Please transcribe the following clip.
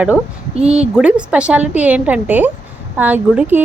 ఈ గుడి స్పెషాలిటీ ఏంటంటే ఆ గుడికి.